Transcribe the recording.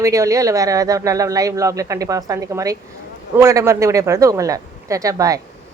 வீடியோலையோ இல்லை வேறு ஏதாவது நல்ல லைவ் vlogல கண்டிப்பாக சந்திக்க மாதிரி உங்களிடமிருந்து விடைபெறுவது உங்களை. டாட்டா, பாய்.